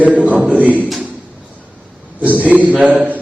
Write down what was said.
To come to the stage where